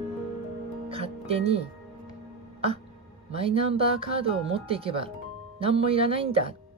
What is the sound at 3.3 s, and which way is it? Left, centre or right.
Speech, centre.